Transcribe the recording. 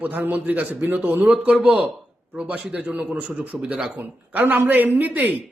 প্রধানমন্ত্রীর কাছে বিনত অনুরোধ করব, প্রবাসীদের জন্য কোনো সুযোগ সুবিধা রাখুন, কারণ আমরা এমনিতেই।